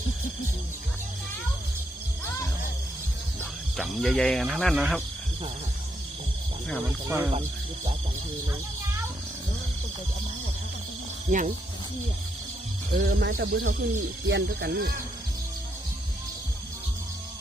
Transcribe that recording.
จำใหญ่ๆกันทั้งนั้นนะครับ หน้ามันกว้าง ยัง เออมาตะบุญเขาขึ้นเปลี่ยนด้วยกันนี่